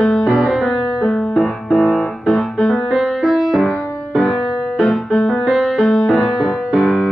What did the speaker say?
(no speech)